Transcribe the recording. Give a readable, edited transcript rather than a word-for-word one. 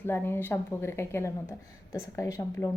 आणि शॅम्पू वगैरे काही केला नव्हता, तर सकाळी शॅम्पू लावून.